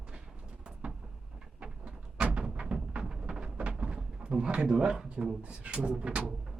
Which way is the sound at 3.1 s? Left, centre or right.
Centre.